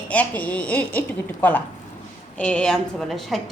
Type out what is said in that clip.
এক এইটুকু একটু কলা এই আনছে বলে 60।